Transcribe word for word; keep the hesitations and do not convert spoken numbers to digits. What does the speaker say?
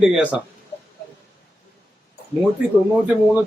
കേസാണ്. നൂറ്റി തൊണ്ണൂറ്റി മൂന്ന്.